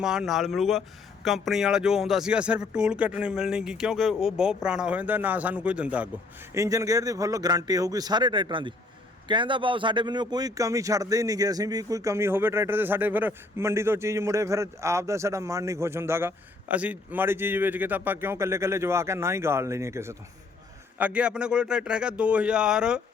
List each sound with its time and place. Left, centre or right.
0.0 s speech: centre